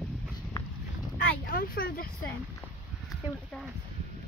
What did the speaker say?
Hey, I'm gonna throw this in. See what it does.